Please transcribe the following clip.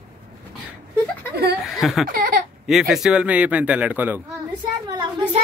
ये फेस्टिवल में ये पहनते हैं लड़कों लोग।